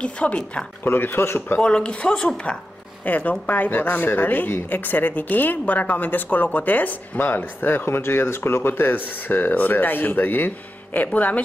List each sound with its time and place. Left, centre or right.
0.0 s speech: centre
0.8 s speech: left
1.6 s speech: centre
3.1 s speech: left